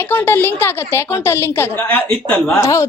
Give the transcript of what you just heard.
Account ಅಲ್ಲಿ link ಆಗತ್ತೆ, account ಅಲ್ಲಿ ಲಿಂಕ್ ಆಗತ್ತೆ. ಇತ್ತಲ್ವಾ? ಹೌದು.